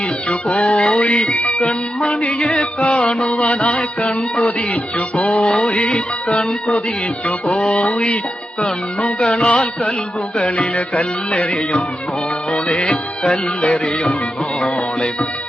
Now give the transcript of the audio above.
പോയി, കൺമണിയെ കാണുവാനായി കൺകൊതിച്ചു പോയി, കൺകൊതിച്ചു പോയി. കണ്ണുകളാൽ കൽബുകളിലെ കല്ലെറിയുന്നോളെ, കല്ലെറിയുന്നോളെ.